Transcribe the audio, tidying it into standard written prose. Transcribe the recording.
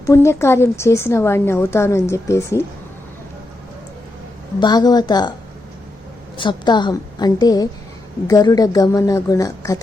పుణ్యకార్యం చేసిన వాడిని అవుతాను అని చెప్పేసి భాగవత సప్తాహం అంటే గరుడ గమన గుణ కథ.